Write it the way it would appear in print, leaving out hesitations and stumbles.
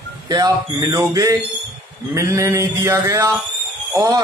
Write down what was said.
कि आप मिलोगे, मिलने नहीं दिया गया। और।